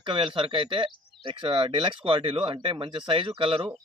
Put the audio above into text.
1000 సరుకు అయితే డిలక్స్ క్వాలిటీలు, అంటే మంచి సైజు, కలరు.